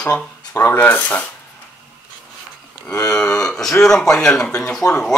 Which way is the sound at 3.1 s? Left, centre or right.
Centre.